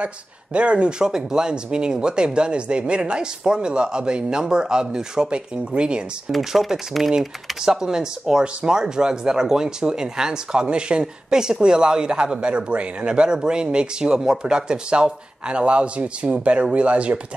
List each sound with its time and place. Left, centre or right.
0.0 s speech: right
6.3 s speech: centre; by 17.4 s right